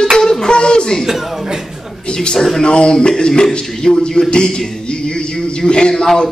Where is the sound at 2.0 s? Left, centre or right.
Left.